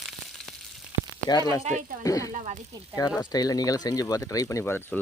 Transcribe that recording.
கேரளா வெங்காயத்தை வந்து நல்லா வதக்கி எடுத்துடலாம். கேரளா ஸ்டைலில் நீங்களும் செஞ்சு பார்த்து ட்ரை பண்ணி பார்த்துட்டு சொல்லுங்கள்.